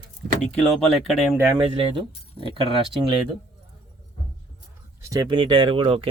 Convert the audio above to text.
Dicky లోపల ఎక్కడ ఏం డ్యామేజ్ లేదు, ఎక్కడ రస్టింగ్ లేదు. స్టెప్నీ టైర్ కూడా ఓకే.